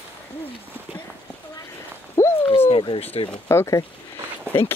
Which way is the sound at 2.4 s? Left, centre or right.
Left.